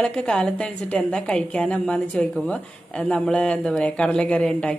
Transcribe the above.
ഞങ്ങളൊക്കെ കാലത്തഴിച്ചിട്ട് എന്താ കഴിക്കാനമ്മ എന്ന് ചോദിക്കുമ്പോൾ നമ്മൾ എന്താ പറയുക, കടലക്കറി ഉണ്ടാക്കി.